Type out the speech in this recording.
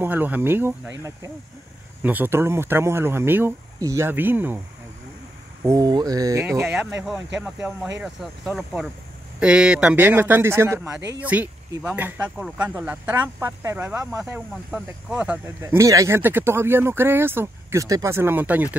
A los amigos. No, ahí me quedo. Nosotros lo mostramos a los amigos y ya vino. Allá me dijo don Chema que íbamos a ir solo por... También me están diciendo. Sí. Y vamos a estar colocando la trampa, pero ahí vamos a hacer un montón de cosas. Mira, hay gente que todavía no cree eso, que usted pasa en la montaña. Usted.